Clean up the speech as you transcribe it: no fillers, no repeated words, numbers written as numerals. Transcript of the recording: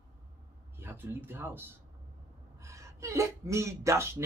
He had to leave the house. Let me dash.